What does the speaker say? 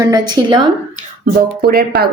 জন্য ছিল বকপুরের।